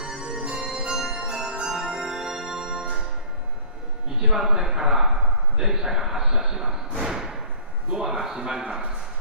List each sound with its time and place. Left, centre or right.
0.0 s music: centre
4.2 s a man's voice: centre
7.0 s thump: centre
7.9 s a man's voice: centre